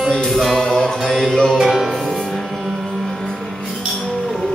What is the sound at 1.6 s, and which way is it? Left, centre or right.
Music, centre.